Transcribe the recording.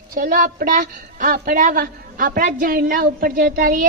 ચલો આપણા ઝરણા ઉપર જતા રહીએ.